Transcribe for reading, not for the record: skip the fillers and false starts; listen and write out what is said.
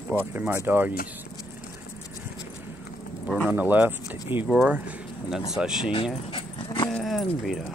Walking my doggies. Bruno on the left, Igor, and then Sashinha, and Vita.